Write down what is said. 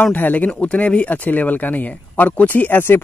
है लेकिन उतने भी अच्छे लेवल का नहीं है। और कुछ ही ऐसे।